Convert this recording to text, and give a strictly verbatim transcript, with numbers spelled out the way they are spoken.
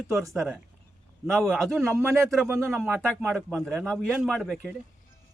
ತೋರಿಸ್ತಾರೆ. ನಾವು ಅದು ನಮ್ಮ ಮನೆ ಹತ್ರ ಬಂದು ನಮ್ಮ ಅಟ್ಯಾಕ್ ಮಾಡೋಕ್ಕೆ ಬಂದರೆ ನಾವು ಏನು ಮಾಡ್ಬೇಕು ಹೇಳಿ?